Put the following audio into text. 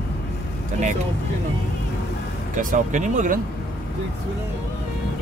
Caneca. Cancela pequena. Cancela pequena e uma grande. Tem que ser não.